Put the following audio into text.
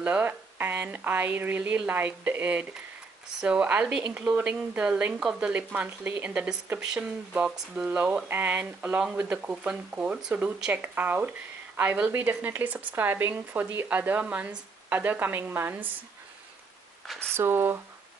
And I really liked it. So I'll be including the link of the Lip Monthly in the description box below and along with the coupon code, so do check out. I will be definitely subscribing for the other months, other coming months. So